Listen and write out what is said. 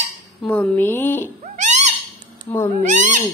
Mummy, mummy.